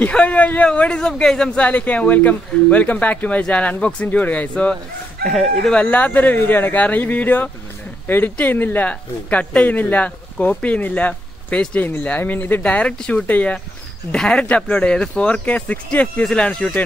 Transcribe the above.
Yo, yo, yo, what is up guys? I'm Salik and welcome back to my channel Unboxing Dude guys. So ഇത് വല്ലാത്തൊരു video ആണ്. കാരണം ഈ video edit ചെയ്യുന്നില്ല, cut ചെയ്യുന്നില്ല, copy ചെയ്യുന്നില്ല, paste ചെയ്യുന്നില്ല. I mean ഇത് ഡയറക്റ്റ് ഷൂട്ട് ചെയ്യുക, ഡയറക്റ്റ് അപ്ലോഡ് ചെയ്യുക. ഇത് 4K 60 FPS shoot ചെയ്യുന്നത്.